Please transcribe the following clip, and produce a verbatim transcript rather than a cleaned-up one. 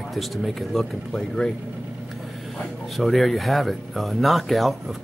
This to make it look and play great. So there you have it. Uh, knockout, of